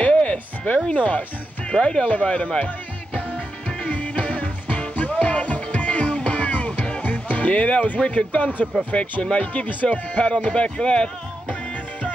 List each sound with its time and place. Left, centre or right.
0.0 s music: left
0.9 s speech: left
1.7 s speech: left
2.2 s speech: left
2.6 s music: left
3.6 s music: left
8.0 s speech: left
9.2 s speech: left